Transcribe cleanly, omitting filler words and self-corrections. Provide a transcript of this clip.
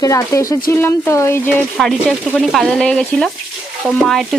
রাতে এসেছিলাম, তো এই যে শাড়িটা একটুখানি কাদা লেগে গেছিলো, তো মা একটু।